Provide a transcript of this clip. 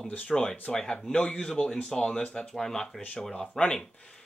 and destroyed. So I have no usable install on this. That's why I'm not going to show it off running.